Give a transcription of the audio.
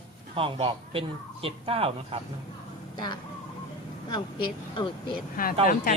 ห้องบอกเป็น79นะครับเนาะ จ้ะ97 เออ7 หาสามชั้น